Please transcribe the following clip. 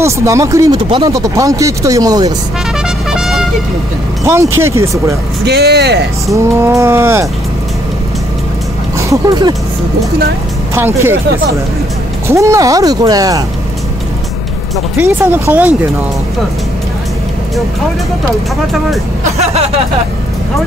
ースと生クリームとバナナとパンケーキというものです。パンケーキ乗ってんの？パンケーキですよ、これ。すげえ。すごい。これすごくない？パンケーキです、これ。こんなんある？これ。なんか店員さんが可愛いんだよな。そうです。でも顔で撮ったのたまたまです。顔。